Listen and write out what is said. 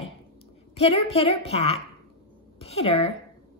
Pitter, pitter, pat, pitter,